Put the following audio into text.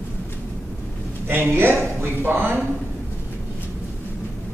And yet we find